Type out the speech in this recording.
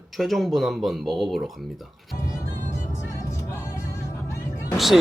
최종본 한번 먹어보러 갑니다. 혹시